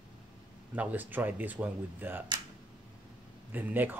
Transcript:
Now let's try this one with the neck.